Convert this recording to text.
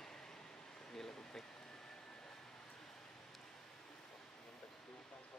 Nghĩa là công ty.